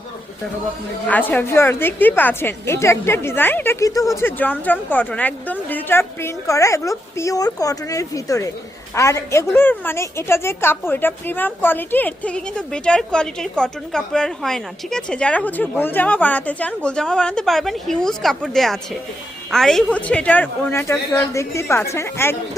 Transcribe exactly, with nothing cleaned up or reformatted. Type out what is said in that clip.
দেখাবো আপনাকে। আচ্ছা ভিউয়ার, দেখতেই পাচ্ছেন এটা একটা ডিজাইন, এটা কিন্তু হচ্ছে জমজম কটন, একদম ডিজিটাল প্রিন্ট করা, এগুলো পিওর কটনের ভিতরে। আর এগুলোর মানে এটা যে কাপড়, এটা প্রিমিয়াম কোয়ালিটি, এর থেকে কিন্তু বেটার কোয়ালিটির কটন কাপড় আর হয় না, ঠিক আছে? যারা হচ্ছে গোলজামা বানাতে চান, গোলজামা বানাতে পারবেন, হিউজ কাপড় দেওয়া আছে। আর এই হচ্ছে এটার ওড়নাটা ভিউয়ার, দেখতেই পাচ্ছেন একদম।